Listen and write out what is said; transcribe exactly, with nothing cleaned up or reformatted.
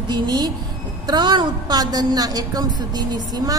સુધીની ત્રણ ઉત્પાદનના એકમ સુધીની સીમા.